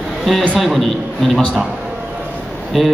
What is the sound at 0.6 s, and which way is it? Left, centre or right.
Speech, centre.